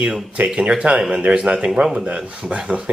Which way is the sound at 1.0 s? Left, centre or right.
Right.